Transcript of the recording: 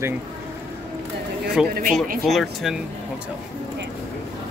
Fullerton Hotel. Yeah.